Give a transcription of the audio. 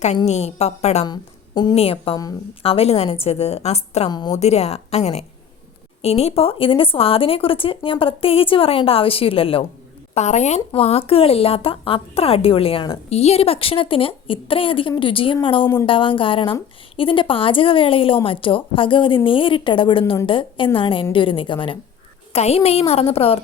കഞ്ഞി, പപ്പടം, ഉണ്ണിയപ്പം, അവല് നനച്ചത്, അസ്ത്രം, മുതിര, അങ്ങനെ. ഇനിയിപ്പോൾ ഇതിന്റെ സ്വാദിനെക്കുറിച്ച് ഞാൻ പ്രത്യേകിച്ച് പറയേണ്ട ആവശ്യമില്ലല്ലോ. പറയാൻ വാക്കുകളില്ലാത്ത അത്ര അടിപൊളിയാണ്. ഈ ഒരു ഭക്ഷണത്തിന് ഇത്രയധികം രുചിയും മണവും ഉണ്ടാവാൻ കാരണം ഇതിന്റെ പാചകവേളയിലോ മറ്റോ ഭഗവതി നേരിട്ടിടപെടുന്നുണ്ട് എന്നാണ് എന്റെ ഒരു നിഗമനം. കൈമെയ് മറന്ന്.